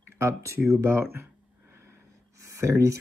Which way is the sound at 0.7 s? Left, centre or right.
Right.